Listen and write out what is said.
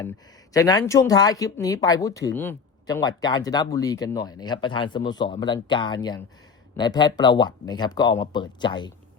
จากนั้นช่วงท้ายคลิปนี้ไปพูดถึงจังหวัดกาญจนบุรีกันหน่อยนะครับ ประธานสโมสรพลังการอย่าง นายแพทย์ประวัตินะครับ ก็ออกมาเปิดใจ